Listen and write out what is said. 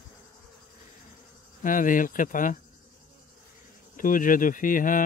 هذه القطعة توجد فيها.